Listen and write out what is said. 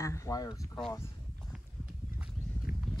Wires cross.